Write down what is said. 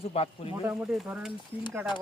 বাদ পড়বে। মোটামুটি ধরেন 3 কাটা।